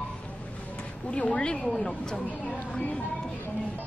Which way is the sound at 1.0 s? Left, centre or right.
Left.